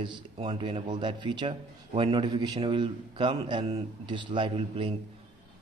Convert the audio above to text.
Want to enable that feature, when notification will come and this light will blink.